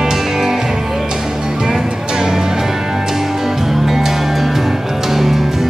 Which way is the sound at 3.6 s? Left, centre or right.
Centre.